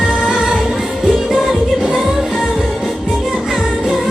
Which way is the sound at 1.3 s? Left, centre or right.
Centre.